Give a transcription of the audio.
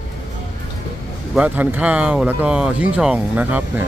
แวะทานข้าวแล้วก็ชิงช่องนะครับเนี่ย